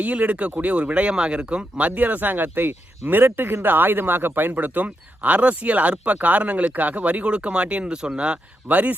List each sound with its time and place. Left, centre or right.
0.0 s speech: right